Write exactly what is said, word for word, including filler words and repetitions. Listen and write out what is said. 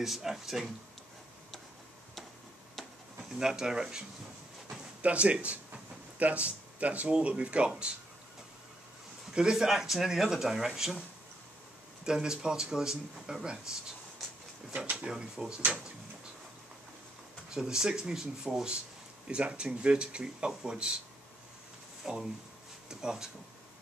Is acting in that direction. That's it. That's, that's all that we've got. Because if it acts in any other direction, then this particle isn't at rest, if that's the only force is acting on it. So the six Newton force is acting vertically upwards on the particle.